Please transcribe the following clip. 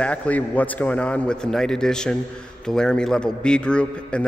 Exactly what's going on with the Night Edition, the Laramie Level B group, and